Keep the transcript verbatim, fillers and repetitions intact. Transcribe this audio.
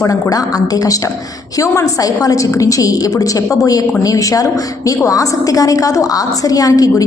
కూడా అంతే కష్టం. హ్యూమన్ సైకాలజీ గురించి ఇప్పుడు చెప్పబోయే కొన్ని విషయాలు మీకు ఆసక్తిగానే కాదు, ఆశ్చర్యానికి గురి.